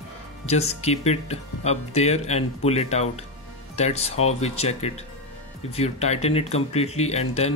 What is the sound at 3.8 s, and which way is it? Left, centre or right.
Speech, centre.